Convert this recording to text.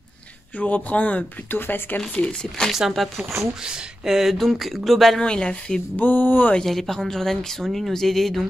Je vous reprends plutôt face cam, c'est plus sympa pour vous. Donc globalement il a fait beau, il y a les parents de Jordan qui sont venus nous aider donc.